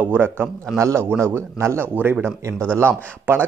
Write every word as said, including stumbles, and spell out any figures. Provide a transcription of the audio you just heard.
உறக்கம், நல்ல உணவு, நல்ல உறைவிடம் என்பதெல்லாம் பண.